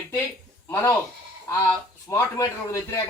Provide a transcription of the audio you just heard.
పెట్టి మనం ఆ స్మార్ట్ మీటర్లకు వ్యతిరేకంగా.